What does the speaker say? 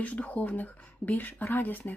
Більш духовних, більш радісних.